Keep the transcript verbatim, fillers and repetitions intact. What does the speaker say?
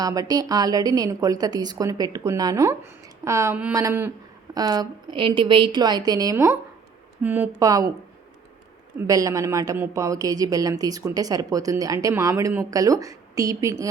కాబట్టి ఆల్రెడీ నేను కొలత తీసుకొని పెట్టుకున్నాను. మనం ఏంటి వెయిట్లో అయితేనేమో ముప్పావు బెల్లం అనమాట. ముప్పావు కేజీ బెల్లం తీసుకుంటే సరిపోతుంది. అంటే మామిడి ముక్కలు తీపి.